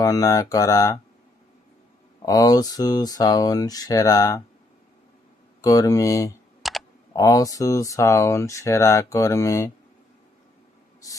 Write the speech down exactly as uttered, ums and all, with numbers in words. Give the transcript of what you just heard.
বর্ণনা করা। অসু সাউন সেরা কর্মী, অসু সাউন সেরা কর্মী।